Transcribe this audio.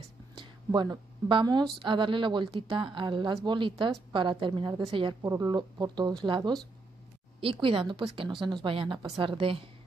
Bueno, vamos a darle la vueltita a las bolitas para terminar de sellar por todos lados y cuidando pues que no se nos vayan a pasar de